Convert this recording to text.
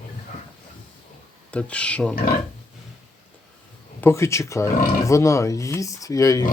Так що, поки чекаю. Вона їсть, я їй.